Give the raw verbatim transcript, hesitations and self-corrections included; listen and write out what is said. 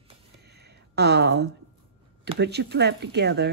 Uh, to put your flap together,